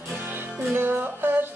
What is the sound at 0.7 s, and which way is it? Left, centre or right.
Music, right.